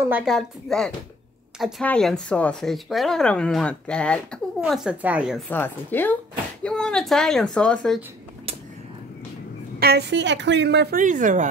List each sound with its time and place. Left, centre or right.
0.0 s speech: centre
5.5 s a woman's voice: centre
9.8 s a woman's voice: right